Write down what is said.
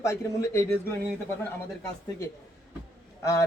পাইকারি মূল্যে এই ড্রেসগুলো নিয়ে নিতে পারবেন আমাদের কাছ থেকে। আর।